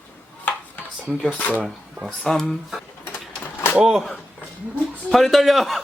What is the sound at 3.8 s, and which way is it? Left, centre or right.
Speech, centre.